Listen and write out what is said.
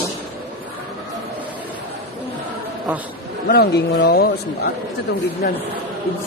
Ah, manang gingon ako, sa itong gignan.